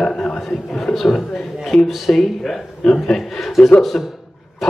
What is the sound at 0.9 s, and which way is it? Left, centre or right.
Speech, centre.